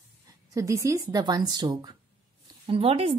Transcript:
So this is the one stroke. And what is